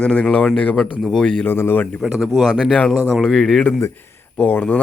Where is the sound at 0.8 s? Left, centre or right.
Centre.